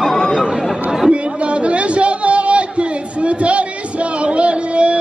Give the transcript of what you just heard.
Winna ɣ ljamaɛa kis tari sawali.